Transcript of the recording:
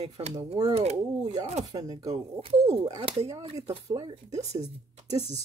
From the world. Ooh, y'all finna go. Ooh, after y'all get the flirt. This is